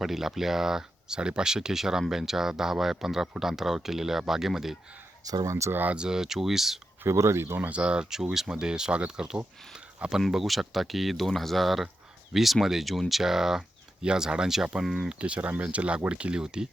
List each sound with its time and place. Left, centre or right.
0.0 s speech: centre
5.5 s speech: right
5.9 s speech: centre
7.1 s speech: right
7.7 s speech: right
8.1 s speech: centre
15.2 s speech: right